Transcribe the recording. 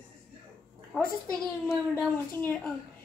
I was just thinking when we're done watching it,